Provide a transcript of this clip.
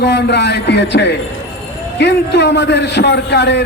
রায় দিয়েছে, কিন্তু আমাদের সরকারের।